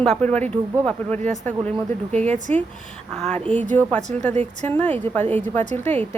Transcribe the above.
বাপের বাড়ি ঢুকবো, বাপের বাড়ির রাস্তা গলির মধ্যে ঢুকে গেছি। আর এই যে পাঁচিলটা দেখছেন না, এই যে পাঁচিলটা, এইটা।